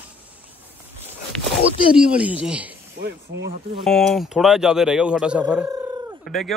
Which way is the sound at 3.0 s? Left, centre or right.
Right.